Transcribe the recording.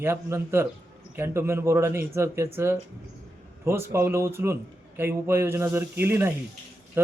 यानंतर कॅन्टोन्मेंट बोर्डाने जर त्याचं ठोस पावलं उचलून काही उपाययोजना जर केली नाही तर.